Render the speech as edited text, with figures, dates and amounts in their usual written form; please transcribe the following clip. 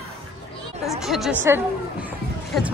This kid just said, it's